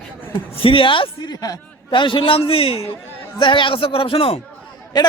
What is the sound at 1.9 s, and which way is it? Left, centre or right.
Speech, left.